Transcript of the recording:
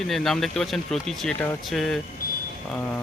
নাম দেখতে পাচ্ছেন প্রতীচি, এটা হচ্ছে।